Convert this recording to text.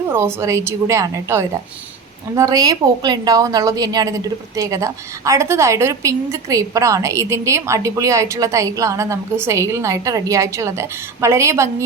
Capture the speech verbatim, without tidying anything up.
Rose variety കൂടെയാണ് കേട്ടോ ഇത്. നിറയെ പൂക്കളുണ്ടാവും എന്നുള്ളത് തന്നെയാണ് ഇതിന്റെ ഒരു പ്രത്യേകത. അടുത്തതായിട്ട് ഒരു പിങ്ക് ക്രീപ്പറാണ്. ഇതിന്റെയും അടിപൊളിയായിട്ടുള്ള തൈകളാണ് നമുക്ക് സെയിലിനായിട്ട് റെഡി ആയിട്ടുള്ളത്. വളരെ ഭംഗി.